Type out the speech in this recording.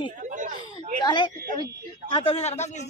साले अभी हाथों से करता।